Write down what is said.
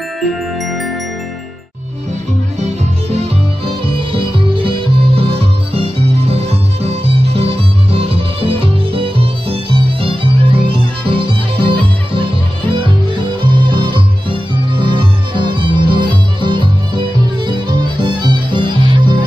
(no speech)